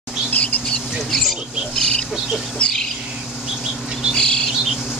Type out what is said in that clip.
Yeah, who colored that?